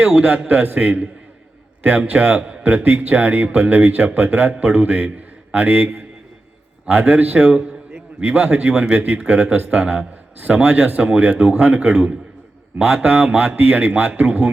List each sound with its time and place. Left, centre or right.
0.2 s speech: right